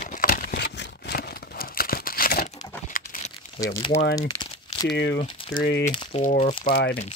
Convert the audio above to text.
We have 1, 2, 3, 4, 5, and